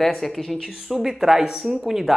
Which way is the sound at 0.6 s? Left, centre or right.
Centre.